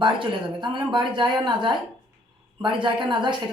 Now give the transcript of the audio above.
বাড়ি চলে যাবে। তা বললাম বাড়ি যায় আর না যায়, বাড়ি যায় কি না যায় সেটা।